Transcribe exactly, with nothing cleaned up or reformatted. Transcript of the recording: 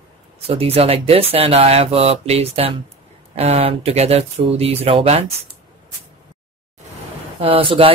So these are like this, and I have uh, placed them um, together through these rubber bands. Uh, so guys.